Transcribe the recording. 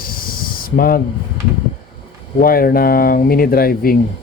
Mag wire ng mini driving.